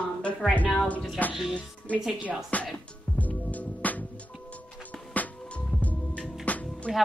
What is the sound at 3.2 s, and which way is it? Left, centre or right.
Music, left.